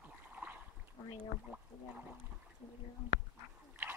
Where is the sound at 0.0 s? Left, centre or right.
Right.